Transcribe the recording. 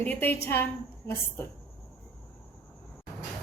थंडीतही छान मस्त.